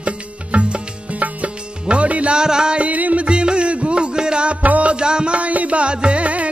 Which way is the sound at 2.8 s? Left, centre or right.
Right.